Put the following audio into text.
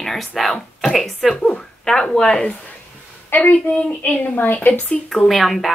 Though. Okay, so ooh, that was everything in my Ipsy Glam Bag.